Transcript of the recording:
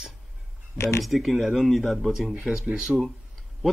By mistakenly, I don't need that button in the first place. So what